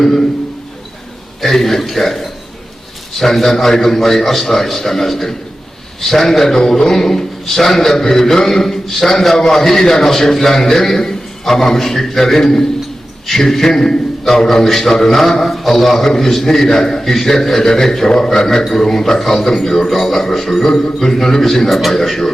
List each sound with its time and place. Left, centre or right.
0.0 s a man's voice: centre
1.4 s a sound: centre
3.2 s a man's voice: centre
21.7 s a man's voice: centre
21.9 s a man's voice: centre